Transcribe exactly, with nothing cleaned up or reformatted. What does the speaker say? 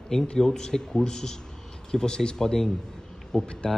Entre outros recursos que vocês podem optar.